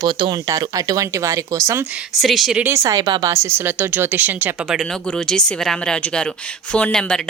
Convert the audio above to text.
పోతూ ఉంటారు. అటువంటి వారి కోసం శ్రీ షిరిడి సాయిబాబా ఆశీస్సులతో జ్యోతిష్యం చెప్పబడును. గురూజీ శివరామరాజు గారు. Phone number.